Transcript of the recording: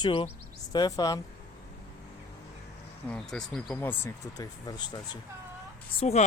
Stefan. No, to jest mój pomocnik tutaj w warsztacie. Słucham.